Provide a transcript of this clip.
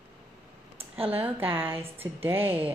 Hello guys, today